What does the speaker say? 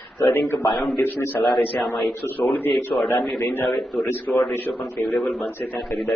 તો I think by on ડિપ્સની સલાહ રહેશે. આમાં 116થી 118ની રેન્જ આવે તો risk reward ratio પણ ફેવરેબલ બનશે, ત્યાં ખરીદારી.